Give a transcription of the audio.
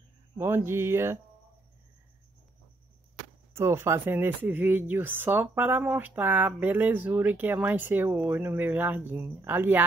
Bom dia. Estou fazendo esse vídeo só para mostrar a belezura que amanheceu hoje no meu jardim. Aliás,